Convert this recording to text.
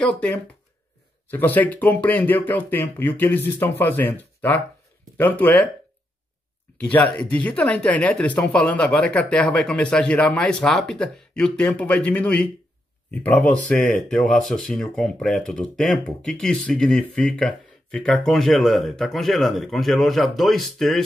Que é o tempo. Você consegue compreender o que é o tempo e o que eles estão fazendo, tá? Tanto é que já digita na internet, eles estão falando agora que a Terra vai começar a girar mais rápida e o tempo vai diminuir. E para você ter o raciocínio completo do tempo, o que que isso significa ficar congelando? Ele está congelando, ele congelou já 2/3.